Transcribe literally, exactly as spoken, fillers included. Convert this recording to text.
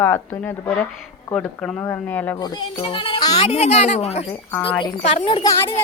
പാത്തൂനും അതുപോലെ കൊടുക്കണം എന്ന് പറഞ്ഞ ഇല കൊടുത്തു. പിന്നെ നമ്മൾ പോണത് ആടിന്റെ. പറഞ്ഞു കൊടുക്ക. ആടിനെ.